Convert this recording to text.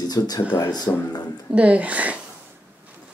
조차도 알 수 없는. 네.